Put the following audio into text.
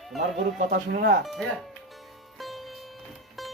তোমার গরুর কথা শুনো না। হ্যাঁ।